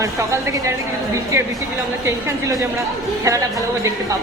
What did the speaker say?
সকাল থেকে চারিদিকে শুধু বৃষ্টি আর বৃষ্টি ছিল, আমাদের টেনশন ছিল যে আমরা খেলাটা ভালোভাবে দেখতে পাবো।